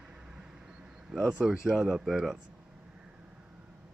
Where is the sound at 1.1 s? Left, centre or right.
Centre.